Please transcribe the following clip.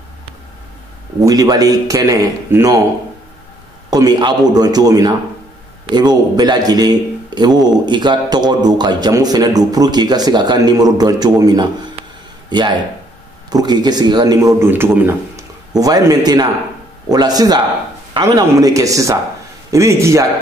Wulibali kɛnɛ non, komi a b'o dɔn cogo min na, i b'o bɛɛ lajɛlen, i b'o i ka tɔgɔ don ka jamu fɛnɛ don pour que i ka se k'a ka numéro dɔn cogo min na. I y'a ye, pour que i ka se k'i ka numéro don cogo min na. Vous voyez maintenant, o la sisan an bɛna mun de kɛ sisan? I b'i jija.